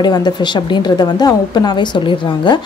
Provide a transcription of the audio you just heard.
வந்த ஃபிஷ் அப்படின்றத வந்து அவங்க ஓப்பனாகவே சொல்லிடுறாங்க.